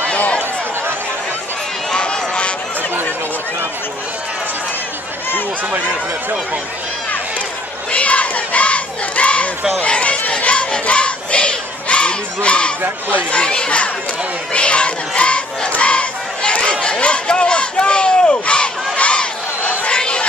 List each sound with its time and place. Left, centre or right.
0.0 s a sound: left
1.9 s run: centre
7.9 s battle cry: left
9.8 s crowd: left
13.1 s speech: left
14.5 s battle cry: left
16.8 s crowd: left